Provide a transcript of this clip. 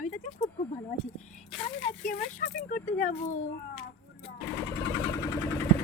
আমি তো আজকে খুব খুব ভালো আছি, কারণ আজকে আমরা শপিং করতে যাব।